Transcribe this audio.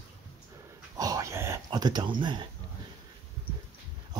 Oh yeah, oh, they're down there.